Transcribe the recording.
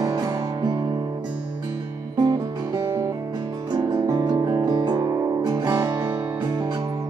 (no speech)